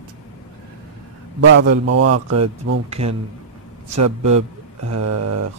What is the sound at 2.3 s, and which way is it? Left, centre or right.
Speech, right.